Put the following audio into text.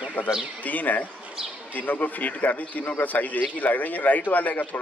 पता नहीं, तीन है, तीनों को फीड कर रही, तीनों का साइज एक ही लग रहा है। ये राइट वाले का थोड़ा।